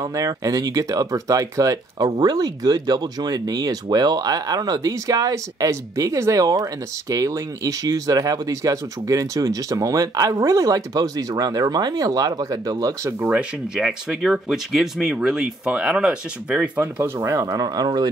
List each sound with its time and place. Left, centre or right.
0.0 s speech: right
13.4 s speech: centre
16.8 s speech: right